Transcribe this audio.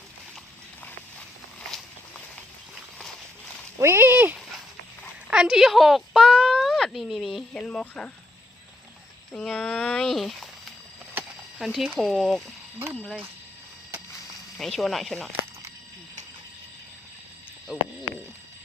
วิอันที่หกป้าดนี่นี่นี่เห็นบ่คะ นี่ไง อันที่หก บึ้มเลย ไหนโชว์หน่อยโชว์หน่อย โอ้